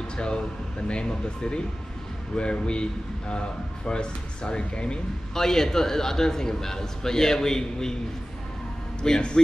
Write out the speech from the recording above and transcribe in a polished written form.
Tell the name of the city where we first started gaming? Oh yeah, I don't think it matters. But yeah, we